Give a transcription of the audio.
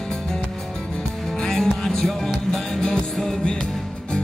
Ein Major und ein Klosterwirt.